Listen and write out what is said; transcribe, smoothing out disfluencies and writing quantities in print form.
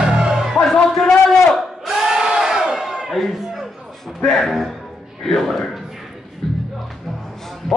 Mais alto, caralho! É isso. Death Killer.